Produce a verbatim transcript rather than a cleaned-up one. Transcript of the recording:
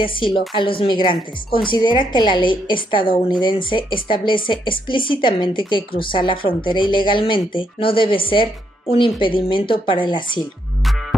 Asilo a los migrantes. Considera que la ley estadounidense establece explícitamente que cruzar la frontera ilegalmente no debe ser un impedimento para el asilo.